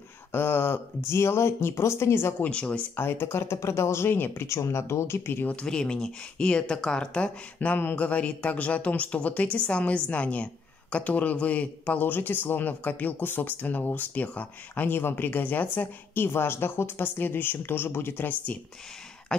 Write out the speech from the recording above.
Дело не просто не закончилось, а это карта продолжения, причем на долгий период времени. И эта карта нам говорит также о том, что вот эти самые знания, которые вы положите словно в копилку собственного успеха, они вам пригодятся, и ваш доход в последующем тоже будет расти.